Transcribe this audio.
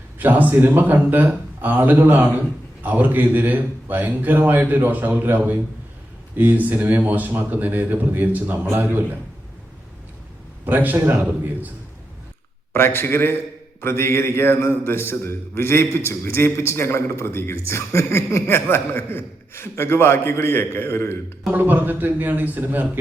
പക്ഷെ ആ സിനിമ കണ്ട ആളുകളാണ് അവർക്കെതിരെ ഭയങ്കരമായിട്ട് രോഷാകുലരാവുകയും ഈ സിനിമയെ മോശമാക്കുന്നതിനെതിരെ പ്രതികരിച്ച്. നമ്മളാരുമല്ല, പ്രേക്ഷകരാണ് പ്രതികരിച്ചത്. പ്രേക്ഷകര് പ്രതികരിക്കുക എന്ന് ഉദ്ദേശിച്ചത് വിജയിപ്പിച്ചു, വിജയിപ്പിച്ച് ഞങ്ങളങ്ങോട്ട് പ്രതികരിച്ചു. അതാണ്. നമുക്ക് ബാക്കി കൂടി കേൾക്കാം, ഒരു മിനിറ്റ്. നമ്മൾ പറഞ്ഞിട്ട് തന്നെയാണ് ഈ സിനിമ ഇറക്കി.